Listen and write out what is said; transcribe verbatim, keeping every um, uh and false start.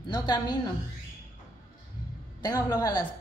No camino. Tengo flojas las